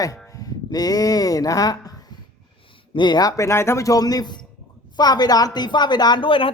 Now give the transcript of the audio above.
นี่นะฮะ นี่ฮะเป็นไงท่านผู้ชมนี่ ฝ้าเพดานตีฝ้าเพดานด้วยนะฮะ